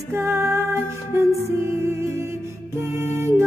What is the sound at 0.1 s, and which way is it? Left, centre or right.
Music, right.